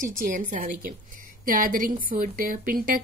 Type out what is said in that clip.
Stitch ചെയ്യാൻ സാധിക്കും. Gathering foot, പിൻടക്ക്.